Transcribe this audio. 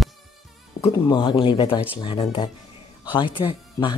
Guten Morgen, liebe Deutschlernende. Heute machen